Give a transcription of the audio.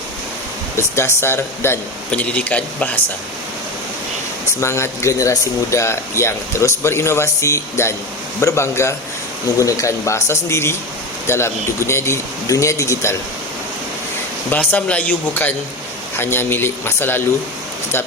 Berdasar dan penyelidikan bahasa. Semangat generasi muda yang terus berinovasi dan berbangga menggunakan bahasa sendiri dalam dunia digital. Bahasa Melayu bukan hanya milik masa lalu, tetapi